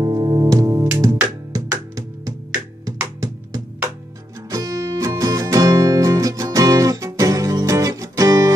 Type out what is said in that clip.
(no speech)